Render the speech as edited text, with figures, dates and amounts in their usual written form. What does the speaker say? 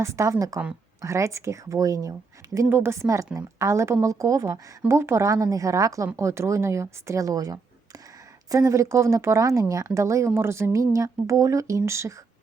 Наставником грецьких воїнів. Він був безсмертним, але помилково був поранений Гераклом отруйною стрілою. Це невиліковне поранення дало йому розуміння болю інших.